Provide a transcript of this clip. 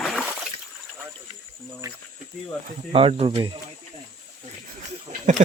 8 रुपये.